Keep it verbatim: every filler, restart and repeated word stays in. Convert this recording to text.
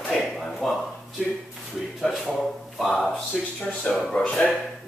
eight. Line one, two, three, touch four, five, six, turn seven, brush eight.